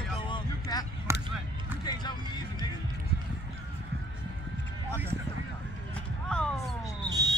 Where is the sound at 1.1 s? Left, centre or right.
Centre.